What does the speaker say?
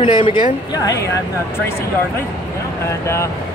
Your name again? Yeah, hey, I'm Tracy Yardley, and